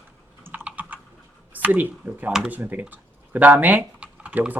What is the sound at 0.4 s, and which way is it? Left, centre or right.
Typing, right.